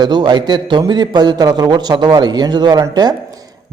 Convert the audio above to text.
అయితే 9, 10 తరగతులు కూడా చదవాలి. ఏం చదవాలంటే?